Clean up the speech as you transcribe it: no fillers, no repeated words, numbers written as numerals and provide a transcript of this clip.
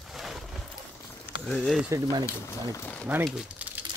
ଏଇ ସେଠି ମାଣିକ ମାଣିକ ମାଣିକ।